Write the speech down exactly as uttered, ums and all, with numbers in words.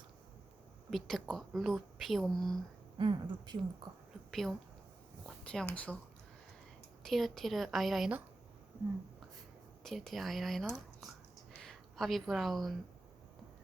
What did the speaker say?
밑에 거 루피옴. 응, 루피움 거. 루피옴 코트 향수. 티르티르 아이라이너? 응. 티르티르 아이라이너. 바비 브라운.